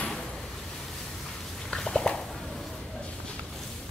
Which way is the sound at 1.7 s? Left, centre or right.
Centre.